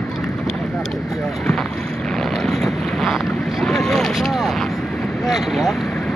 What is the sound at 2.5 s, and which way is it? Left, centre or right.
Boat, centre.